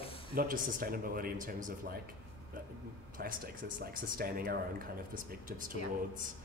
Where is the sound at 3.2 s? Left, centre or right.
Right.